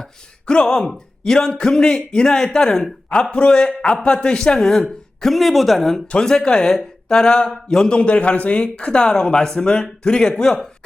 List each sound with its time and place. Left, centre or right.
0.0 s speech: centre
6.1 s speech: centre
7.9 s speech: left